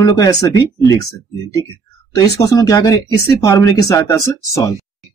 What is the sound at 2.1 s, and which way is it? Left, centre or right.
Speech, centre.